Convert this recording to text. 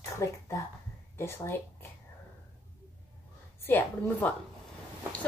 Click the dislike. So yeah, we're gonna move on.